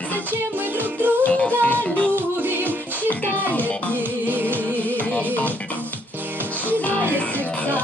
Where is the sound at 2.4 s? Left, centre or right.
Right.